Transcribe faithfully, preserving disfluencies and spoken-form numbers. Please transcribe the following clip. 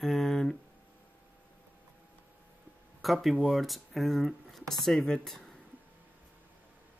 And copy words and save it.